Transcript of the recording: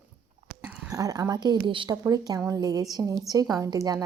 আর আমাকে এই ড্রেসটা পরে কেমন লেগেছে নিশ্চয়ই কমেন্টে জানা।